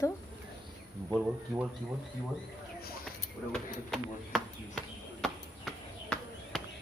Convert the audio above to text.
তো। বল বল, কি বল, কি বল, কি বল, ওটা বল, ওটা কি বল, কি কি?